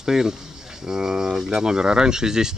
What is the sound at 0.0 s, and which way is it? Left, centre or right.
Speech, centre.